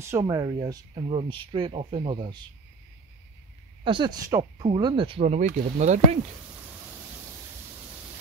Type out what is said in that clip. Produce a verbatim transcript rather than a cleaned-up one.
Some areas and runs straight off in others. As it stopped pooling, let's run away, give it another drink.